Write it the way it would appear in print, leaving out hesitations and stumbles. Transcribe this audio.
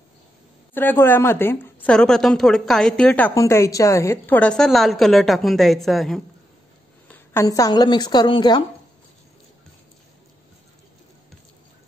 दुसऱ्या गोळ्यामध्ये सर्वप्रथम थोडे काळे तीळ टाकून द्यायचे आहेत, थोडासा लाल कलर टाकून द्यायचा आहे आणि चांगलं मिक्स करून घ्या.